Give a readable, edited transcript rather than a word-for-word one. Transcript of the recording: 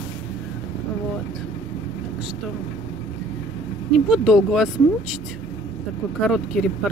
Вот. Так что не буду долго вас мучить. Такой короткий репортаж.